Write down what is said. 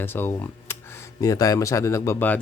So, hindi na tayo masyado nagbabad.